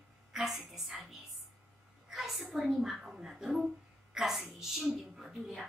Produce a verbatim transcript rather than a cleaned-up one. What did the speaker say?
ca să te salvezi. Hai să pornim acum la drum ca să ieșim din pădurea.